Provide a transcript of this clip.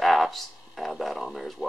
Apps, add that on there as well.